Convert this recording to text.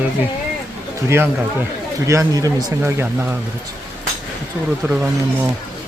여기 두리안 가게, 두리안 이름이 생각이 안 나가 그렇지. 이쪽으로 들어가면 뭐.